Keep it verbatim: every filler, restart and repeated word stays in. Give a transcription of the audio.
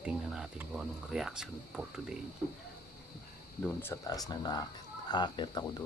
Tingnan natin kung anong reaction for today. Doon sa taas na naakit. Aakyat ako doon.